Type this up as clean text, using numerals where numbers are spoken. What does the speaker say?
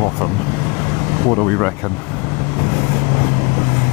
Bottom. What do we reckon?